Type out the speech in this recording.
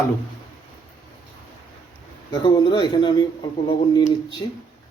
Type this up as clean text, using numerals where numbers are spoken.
আলু। দেখো বন্ধুরা, এখানে আমি অল্প লবণ নিয়ে নিচ্ছি।